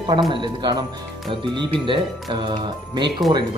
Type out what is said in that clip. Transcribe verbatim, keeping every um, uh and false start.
പടം നല്ലത്, കാരണം ദിലീപിന്റെ മേക്ക് ഓവർ.